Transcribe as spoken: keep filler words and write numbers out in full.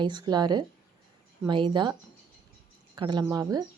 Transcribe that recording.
Rice flare, மைதா, கடலை மாவு.